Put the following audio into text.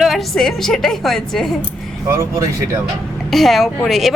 আর same সেটাই হয়েছে। সবার উপরেই সেটা আবার। হ্যাঁ, ওপরে। এবার।